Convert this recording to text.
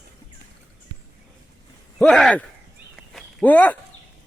Wah. Wah.